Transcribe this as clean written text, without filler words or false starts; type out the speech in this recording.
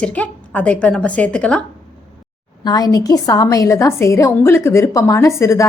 வச்சுருக்கேன். அதை இப்போ நம்ம சேர்த்துக்கலாம். நான் இன்றைக்கி சாமையில் தான் செய்கிறேன். உங்களுக்கு விருப்பமான சிறுதானிய.